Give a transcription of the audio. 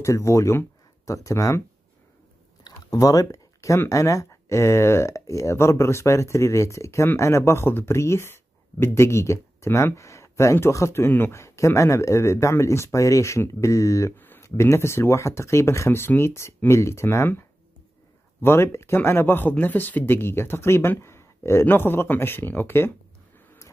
volume، تمام، ضرب كم أنا ضرب ال respiratory rate، كم أنا باخذ breath بالدقيقة، تمام. فانتوا اخذتوا انه كم أنا بعمل inspiration بالنفس الواحد، تقريبا 500 ملي، تمام، ضرب كم أنا باخذ نفس في الدقيقة، تقريبا ناخذ رقم 20، okay.